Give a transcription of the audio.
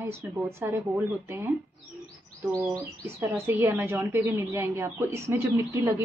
इसमें बहुत सारे होल होते हैं, तो इस तरह से ये अमेज़न पे भी मिल जाएंगे आपको। इसमें जो मिट्टी लगी